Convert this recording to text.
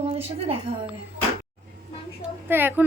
তোমাদের সাথে দেখা হবে। তো এখন।